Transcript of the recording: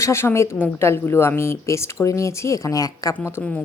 খোসা সমেত মুগ ডালগুলো আমি পেস্ট করে নিয়েছি। এখানে 1 কাপ মতন মুগ।